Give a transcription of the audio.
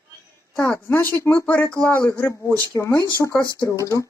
Так, значить, ми переклали грибочки в меншу каструлю.